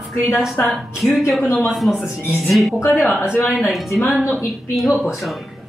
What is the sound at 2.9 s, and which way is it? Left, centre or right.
Speech, left.